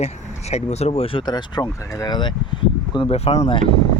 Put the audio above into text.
60 বছরের বয়সেও তারা স্ট্রং থাকে, দেখা যায় কোনো ব্যাপারও নাই।